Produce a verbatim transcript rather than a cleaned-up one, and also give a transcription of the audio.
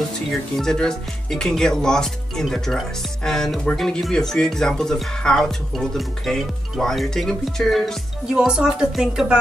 To your quince dress, it can get lost in the dress. And we're gonna give you a few examples of how to hold the bouquet while you're taking pictures. You also have to think about